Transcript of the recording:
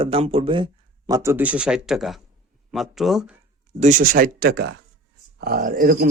দাম পড়বে মাত্র 260 টাকা, মাত্র 260 টাকা। আর এরকম।